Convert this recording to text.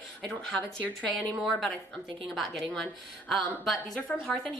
I don't have a tiered tray anymore, but I'm thinking about getting one. But these are from Hearth and